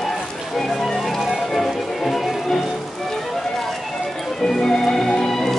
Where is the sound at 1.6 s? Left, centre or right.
Centre.